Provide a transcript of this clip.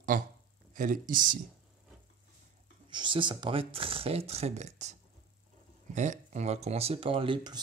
1. Elle est ici. Je sais, ça paraît très très bête. Mais on va commencer par les plus